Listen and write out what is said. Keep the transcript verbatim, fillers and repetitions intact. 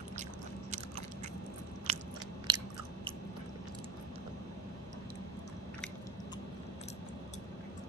(no speech)